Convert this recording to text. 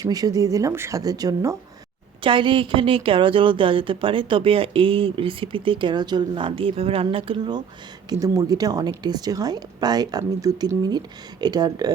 কিশমিশও দিয়ে দিলাম স্বাদের জন্য। চাইলে এখানে কেওড়া জলও দেওয়া যেতে পারে, তবে এই রেসিপিতে কেওড়া জল না দিয়ে এভাবে রান্না করলেও কিন্তু মুরগিটা অনেক টেস্টি হয়। প্রায় আমি 2-3 মিনিট এটা